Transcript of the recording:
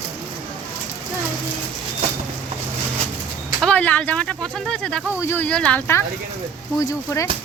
বাবা, ওই লাল জামাটা পছন্দ হয়েছে? দেখো, ওই যে লালটা, ওই যে উপরে।